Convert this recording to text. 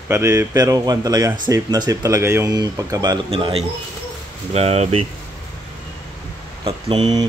Pero kwan talaga, safe na safe talaga yung pagkabalot nila kay. Grabe. Tatlong